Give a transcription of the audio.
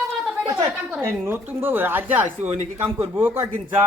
বলে তোর বেটি বলে কাম করে। এই নতুন বউ আজ আইসি, ওই নাকি কাম করবো কয়েকদিন যা।